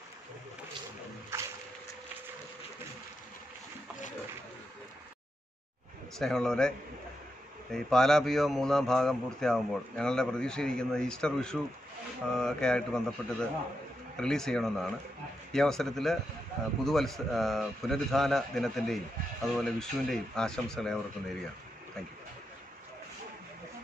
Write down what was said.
സ്നേഹമുള്ളവരെ, ഈ പാലാ PO മൂന്നാം ഭാഗം പൂർത്തിയാകുമ്പോൾ ഞങ്ങളുടെ പ്രതീക്ഷയിരിക്കുന്നത് ഈസ്റ്റർ വിഷു ഒക്കെ ആയിട്ട് ബന്ധപ്പെട്ടത് റിലീസ് ചെയ്യണമെന്നാണ്. ഈ അവസരത്തിൽ പുനരുത്ഥാന ദിനത്തിന്റെയും അതുപോലെ വിഷുവിന്റെയും ആശംസകൾ ഏവർക്കും നേരുകയാണ്. Thank you.